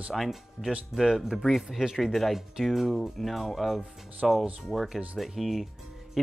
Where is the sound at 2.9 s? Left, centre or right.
Centre.